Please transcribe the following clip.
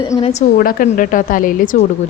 ഇങ്ങനെ ചൂടൊക്കെ ഉണ്ട് കേട്ടോ, തലയിൽ ചൂട് കുരു.